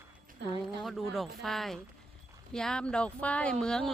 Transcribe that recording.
โอ้ดูดอกฝ้าย ยามดอกฝ้ายเมือง